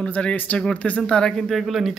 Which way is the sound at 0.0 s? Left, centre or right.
Centre.